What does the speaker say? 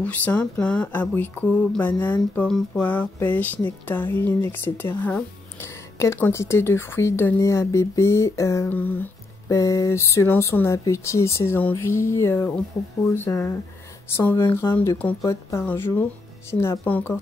Simple, hein, abricots, bananes, pommes, poires, pêches, nectarines, etc. Quelle quantité de fruits donner à bébé? Selon son appétit et ses envies, on propose 120 grammes de compote par jour s'il n'a pas encore.